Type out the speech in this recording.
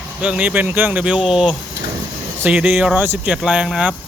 เครื่องนี้เป็นเครื่อง WO 4D 117 แรงนะครับ